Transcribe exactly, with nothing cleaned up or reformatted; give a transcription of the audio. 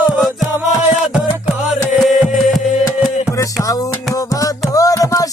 জামাই আদর করে। ওরে শাওন ভাদর।